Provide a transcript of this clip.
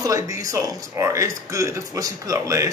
I feel like these songs are as good as what she put out last.